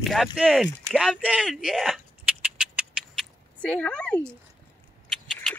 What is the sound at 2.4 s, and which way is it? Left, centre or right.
Cat, centre.